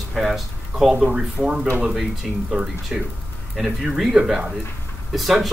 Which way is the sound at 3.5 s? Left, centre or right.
Centre.